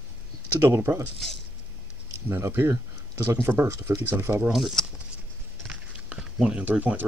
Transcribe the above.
To double the prize. And then up here, just looking for burst, 50, 75, or 100. 1 in 3.3.